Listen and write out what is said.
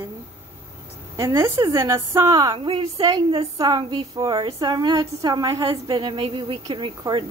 And this is in a song. We've sang this song before, so I'm going to have to tell my husband and maybe we can record.